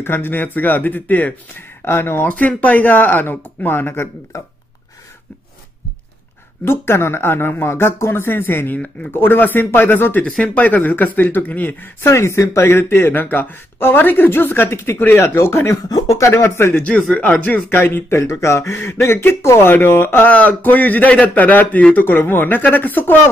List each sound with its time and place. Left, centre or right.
0.0 s speech: left
1.9 s speech: left
2.2 s speech: left
6.6 s speech: left
10.2 s speech: centre
12.0 s speech: left
15.1 s speech: left
18.2 s speech: left
20.2 s speech: left